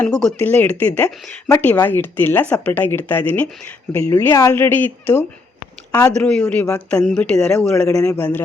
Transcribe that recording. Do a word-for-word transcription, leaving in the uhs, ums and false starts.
ನನಗೂ ಗೊತ್ತಿಲ್ಲ ಇಡ್ತಿದ್ದೆ, ಬಟ್ ಇವಾಗ ಇಡ್ತಿಲ್ಲ, ಸಪ್ರೇಟಾಗಿ ಇಡ್ತಾ ಇದ್ದೀನಿ. ಬೆಳ್ಳುಳ್ಳಿ ಆಲ್ರೆಡಿ ಇತ್ತು, ಆದರೂ ಇವರು ಇವಾಗ ತಂದುಬಿಟ್ಟಿದ್ದಾರೆ ಊರೊಳಗಡೆನೆ ಬಂದರೆ.